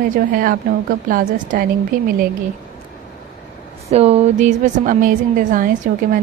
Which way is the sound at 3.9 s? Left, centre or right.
Right.